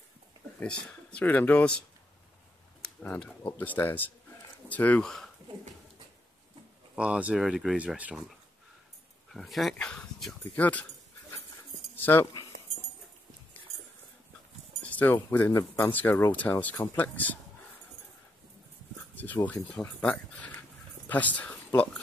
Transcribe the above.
It's through them doors and up the stairs to Bar 0 Degrees restaurant. Okay, jolly good. So, still within the Bansko Royal Towers complex. Just walking back past block